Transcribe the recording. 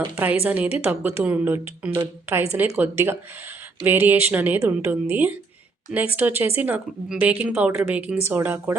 Price అనేది తగ్గుతూ ఉండొచ్చు, ప్రైస్ అనేది కొద్దిగా వేరియేషన్ అనేది ఉంటుంది. నెక్స్ట్ వచ్చేసి నాకు baking powder, baking soda కూడా.